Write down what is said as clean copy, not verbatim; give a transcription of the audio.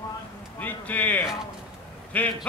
Detail. 10.